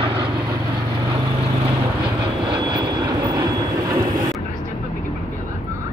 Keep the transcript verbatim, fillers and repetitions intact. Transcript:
ஸ்டெப்பை பிக்கப் பண்ண முடியாதா?